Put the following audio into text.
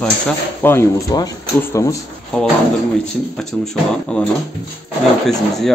Ise banyomuz var. Ustamız havalandırma için açılmış olan alana menfezimizi